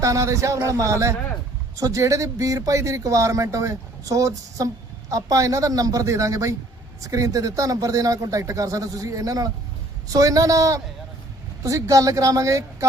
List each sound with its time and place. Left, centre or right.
0.0 s speech: right